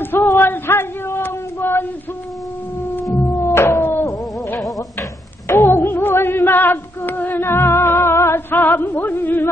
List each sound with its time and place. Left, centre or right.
0.0 s a sound: left
3.2 s cat: left
4.6 s music: centre
5.5 s female singing: left